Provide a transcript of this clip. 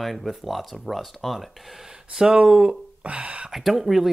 With lots of rust on it. So I don't really